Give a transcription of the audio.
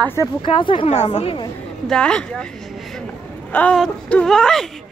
Аз я показах, мама. Да. Това е.